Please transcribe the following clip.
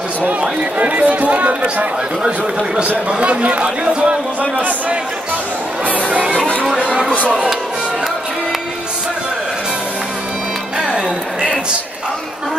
日も満員御礼となりました。ご来場いただきまして誠にありがとうございます。東京ヤクルトスワローズ、ラッキーセブン And it's